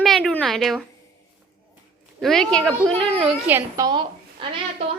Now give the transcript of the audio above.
แม่ดูหน่อยเร็ว หนูจะเขียนกับพื้นหรือหนูเขียนโต๊ะอ่ะแม่เอาโต๊ะ